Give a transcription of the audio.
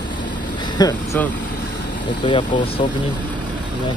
Co? Je to jako osobní. Ne.